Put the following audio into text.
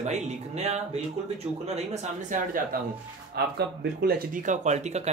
भाई लिखना बिल्कुल भी चूकना नहीं, मैं सामने से हट जाता हूँ। आपका बिल्कुल HD का क्वालिटी का।